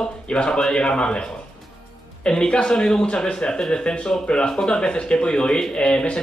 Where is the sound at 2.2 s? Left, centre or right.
Left.